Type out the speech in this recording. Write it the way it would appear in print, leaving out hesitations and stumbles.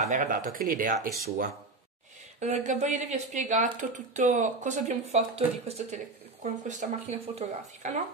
Dato che l'idea è sua. Allora, Gabriele vi ha spiegato tutto cosa abbiamo fatto con questa macchina fotografica, no?